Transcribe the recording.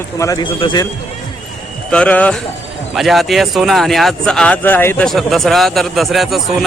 तुम्हाला दिसत असेल. तर माझ्या हाती आहे सोना आणि आज आहे दसरा, तर दसऱ्याचा सोना.